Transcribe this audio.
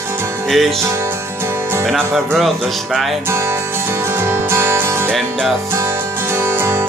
Ich bin ein perverses Schwein, denn das